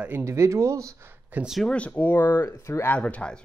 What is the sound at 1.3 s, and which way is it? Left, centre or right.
Speech, right.